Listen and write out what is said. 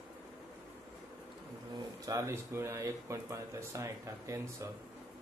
40 ગુણ્યા 1.5 એટલે 60, આ કેન્સલ.